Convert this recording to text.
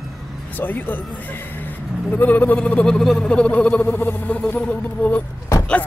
So are you ugly? Let's